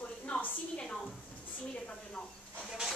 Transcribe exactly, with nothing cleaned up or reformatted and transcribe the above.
No, simile no, simile proprio no. Abbiamo